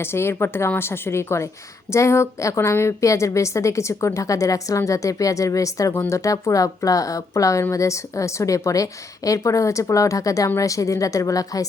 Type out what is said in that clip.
আসে। এরপর থেকে আমার শাশুড়ি করে। যাই হোক, এখন আমি পেঁয়াজের বেরেস্তা দিয়ে কিছুক্ষণ ঢাকা দিয়ে রাখছিলাম যাতে পেঁয়াজের বেরেস্তার গন্ধটা পুরো পোলাওয়ের মধ্যে ছড়িয়ে পড়ে। এরপরে হচ্ছে পোলাও ঢাকা দিয়ে আমরা সেদিন রাতের বেলা খাই।